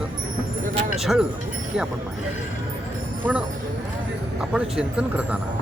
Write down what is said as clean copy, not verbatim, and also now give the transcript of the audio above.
छळलं हे आपण पाहिलं. पण आपण चिंतन करताना.